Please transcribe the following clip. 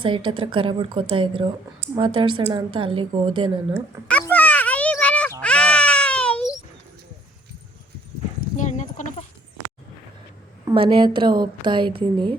Site ಹತ್ರ ಕರ ಬಿಡ್ಕೋತಾ ಇದ್ರು. ಮಾತಾಡ್ಸೋಣ ಅಂತ ಅಲ್ಲಿಗೆ ಹೋದೆ ನಾನು. ಮನೆ ಹತ್ರ ಹೋಗ್ತಾ ಇದ್ದೀನಿ.